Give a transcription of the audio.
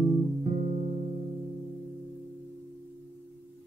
(no speech)